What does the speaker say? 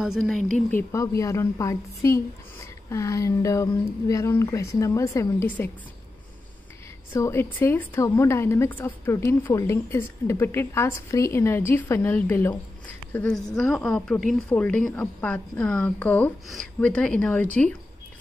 2019 paper. We are on part C and we are on question number 76. So it says thermodynamics of protein folding is depicted as free energy funnel below. So this is a protein folding path curve with the energy